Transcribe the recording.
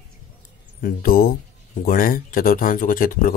2 गुणे चतुर्थांशों का क्षेत्रफल।